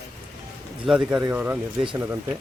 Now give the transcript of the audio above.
ಜಿಲ್ಲಾಧಿಕಾರಿಯವರ ನಿರ್ದೇಶನದಂತೆ.